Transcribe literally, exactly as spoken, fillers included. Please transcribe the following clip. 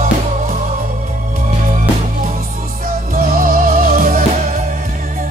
Mūsų senoliai.